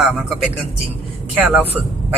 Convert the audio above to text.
มันก็เป็นเรื่องจริง แค่เราฝึกไป